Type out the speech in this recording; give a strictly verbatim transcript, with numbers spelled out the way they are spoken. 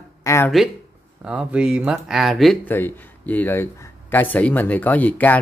Aris đó, VMAX Aris thì gì rồi ca sĩ mình thì có gì.